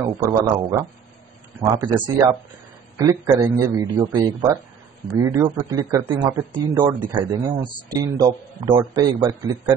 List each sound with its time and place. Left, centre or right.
0.0 s a man's voice: centre